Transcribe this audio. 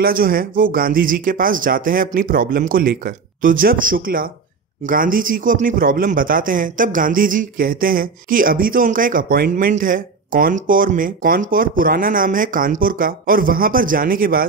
जो है वो गांधी जी के पास जाते हैं अपनी प्रॉब्लम को लेकर। तो जब शुक्ला गांधी जी को अपनी प्रॉब्लम बताते हैं तब गांधी जी कहते हैं कि अभी तो उनका एक अपॉइंटमेंट है कॉनपोर में। कॉनपोर पुराना नाम है कानपुर का, और वहां पर जाने के बाद।